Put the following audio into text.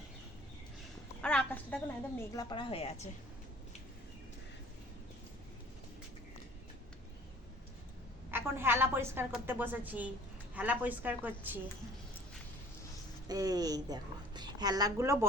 আর আকাশটা দেখো না একদম মেঘলা পাড়া হয়ে আছে। এখন হেলা পরিষ্কার করতে বসেছি, হেলা পরিষ্কার করছি। এই দেখো হেলাগুলো।